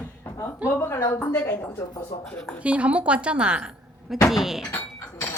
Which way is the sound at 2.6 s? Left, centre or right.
Centre.